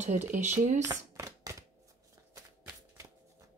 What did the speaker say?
Issues.